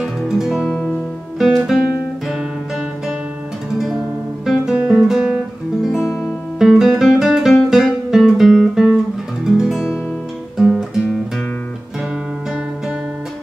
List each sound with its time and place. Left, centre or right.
0.0 s music: centre
0.7 s music: centre
1.4 s music: centre
3.7 s guitar: centre
5.9 s music: left
6.6 s guitar: centre
7.7 s music: centre
9.4 s guitar: centre
10.6 s music: centre